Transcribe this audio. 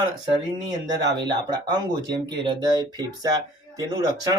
શરીરની અંદર આવેલા આપણા અંગો જેમ કે હૃદય, ફેફસા, તેનું રક્ષણ.